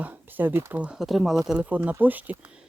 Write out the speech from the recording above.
Після обід отримала телефон на пошті.